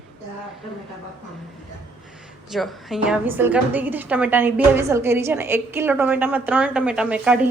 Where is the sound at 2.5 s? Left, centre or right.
Centre.